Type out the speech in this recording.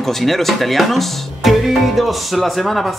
Cocineros italianos. Queridos, la semana pasada.